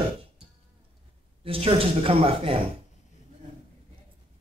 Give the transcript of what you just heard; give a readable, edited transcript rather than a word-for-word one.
This church has become my family.